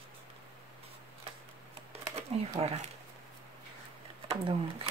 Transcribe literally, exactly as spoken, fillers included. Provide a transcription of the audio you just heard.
Et voilà. Donc,